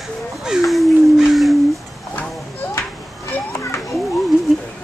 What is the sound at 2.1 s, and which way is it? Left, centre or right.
Children playing, left.